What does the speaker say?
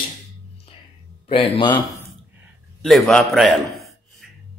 Para a irmã levar para ela.